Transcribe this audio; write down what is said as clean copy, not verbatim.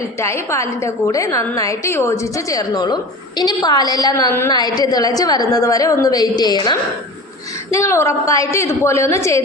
മെൽറ്റായി പാലിന്റെ കൂടെ നന്നായിട്ട് യോജിച്ച് ചേർന്നോളും. ഇനി പാലെല്ലാം നന്നായിട്ട് തിളച്ച് വരുന്നത് വരെ ഒന്ന് വെയിറ്റ് ചെയ്യണം. നിങ്ങൾ ഉറപ്പായിട്ട് ഇതുപോലെ ഒന്ന് ചെയ്ത്.